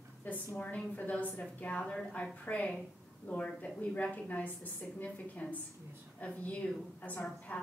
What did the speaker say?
This morning, for those that have gathered, I pray, Lord, that we recognize the significance of you as our